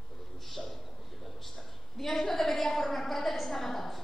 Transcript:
Solo Dios sabe cómo he llegado hasta aquí. Dios no debería formar parte de esta matanza.